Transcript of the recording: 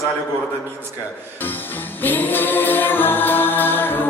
Зале города Минска.